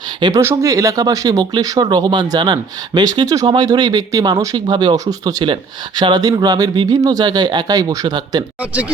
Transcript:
এ প্রসঙ্গে এলাকাবাসী মোকলেশ্বর রহমান জানান, বেশ কিছু সময় ধরে এই ব্যক্তি মানসিকভাবে অসুস্থ ছিলেন। সারাদিন গ্রামের বিভিন্ন জায়গায় একাই বসে থাকতেন। হচ্ছে কি?